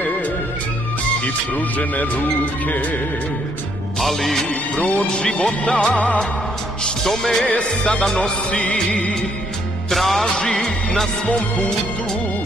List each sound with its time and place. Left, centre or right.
1.2 s speech: left
4.0 s music: centre
4.5 s music of bollywood: centre
5.0 s speech: centre
9.8 s music: centre
11.2 s speech: centre